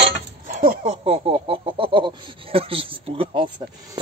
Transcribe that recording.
Я уже испугался.